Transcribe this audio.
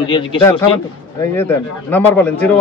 দিয়ে জিজ্ঞেস করছি। দেন, থামেন তো। এই দেন নাম্বার বলেন। 0।